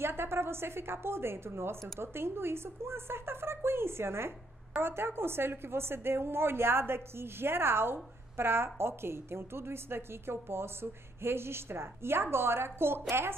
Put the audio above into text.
E até para você ficar por dentro. Nossa, eu tô tendo isso com uma certa frequência, né? Eu até aconselho que você dê uma olhada aqui geral para, ok, tenho tudo isso daqui que eu posso registrar. E agora, com